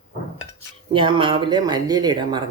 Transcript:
ഞാൻ മാവിൽ മല്ലിയില ഇടാൻ മറന്നു.